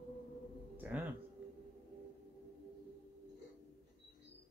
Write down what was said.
Damn.